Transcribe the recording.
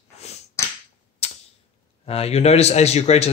You'll notice as you gradually